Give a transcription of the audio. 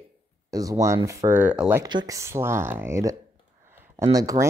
is one for Electric Slide. And the